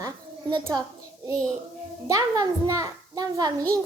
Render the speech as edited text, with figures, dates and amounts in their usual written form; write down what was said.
No to dam wam link.